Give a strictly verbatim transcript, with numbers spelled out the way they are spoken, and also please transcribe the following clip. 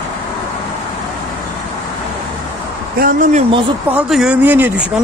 Ben anlamıyorum, mazot pahalı da yövmiye niye düşük?